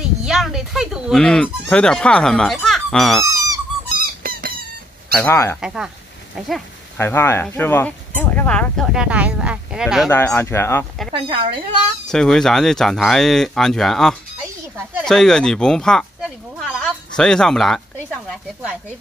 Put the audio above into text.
一样的太多了。嗯，他有点怕他们。害怕。嗯，害怕呀。害怕，没事。害怕呀，是不？给我这玩玩，给我这待着吧，哎，给这待安全啊。翻超的是吧？这回咱这展台安全啊。哎呀，这个你不用怕。这里不怕了啊。谁也上不来。谁上不来，谁不敢，谁。